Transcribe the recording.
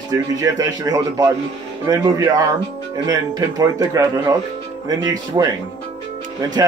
To, because you have to actually hold the button, and then move your arm, and then pinpoint the grappling hook, and then you swing. Then tap.